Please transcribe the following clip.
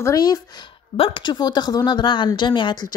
ظريف برك تشوفوا تاخذوا نظرة عن جامعة.